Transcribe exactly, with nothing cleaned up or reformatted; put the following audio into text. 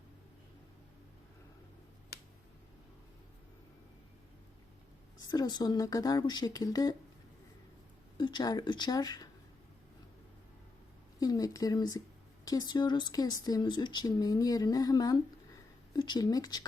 Sıra sonuna kadar bu şekilde üçer üçer ilmeklerimizi kesiyoruz. Kestiğimiz üç ilmeğin yerine hemen üç ilmek çıkarıyoruz.